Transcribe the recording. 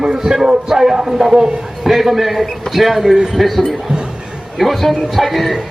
새로 짜야 한다고 대검에 제안을 했습니다. 이것은 자기